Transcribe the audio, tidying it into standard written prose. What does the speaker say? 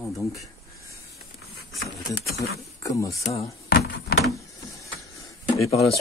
Donc ça va être comme ça. Et par la